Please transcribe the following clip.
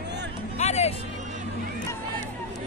Ares.